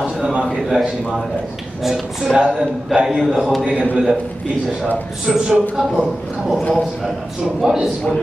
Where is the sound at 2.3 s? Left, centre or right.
Centre.